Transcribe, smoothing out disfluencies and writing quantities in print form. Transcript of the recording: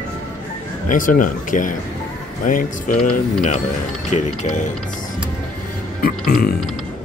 Thanks for nothing, cat. Thanks for nothing, kitty cats.